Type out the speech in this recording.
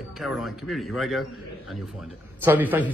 Caroline Community Radio, and you'll find it. Tony, thank you.